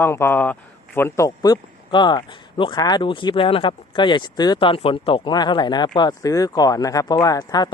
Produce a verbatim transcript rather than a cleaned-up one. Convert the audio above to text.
ต้องพอฝนตกปุ๊บก็ลูกค้าดูคลิปแล้วนะครับ ก็อย่าซื้อตอนฝนตกมากเท่าไหร่นะครับ ก็ซื้อก่อนนะครับ เพราะว่าถ้า